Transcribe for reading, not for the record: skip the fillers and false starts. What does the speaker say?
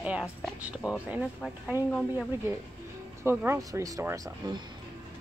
Ass vegetables, and it's like I ain't gonna be able to get to a grocery store or something.